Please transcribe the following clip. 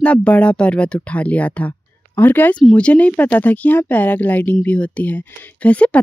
इतना बड़ा पर्वत उठा लिया था। और गाइस मुझे नहीं पता था कि यहाँ पैराग्लाइडिंग भी होती है। वैसे।